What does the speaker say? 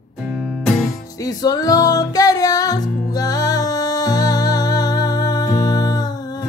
Si solo querías jugar.